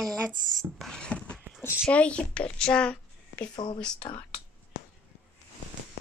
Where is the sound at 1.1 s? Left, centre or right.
Left.